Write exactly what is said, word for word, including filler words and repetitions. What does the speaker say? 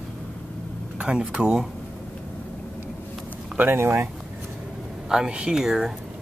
Kind of cool. But anyway, I'm here.